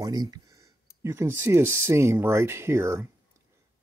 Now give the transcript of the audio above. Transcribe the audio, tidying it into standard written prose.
You can see a seam right here.